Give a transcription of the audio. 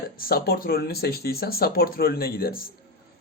Support rolünü seçtiysen support rolüne gidersin.